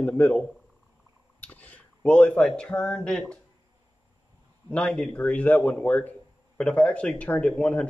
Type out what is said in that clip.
In the middle. Well, if I turned it 90 degrees, that wouldn't work. But if I actually turned it 100.